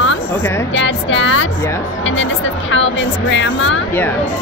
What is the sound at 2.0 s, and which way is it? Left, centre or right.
A woman's voice, left.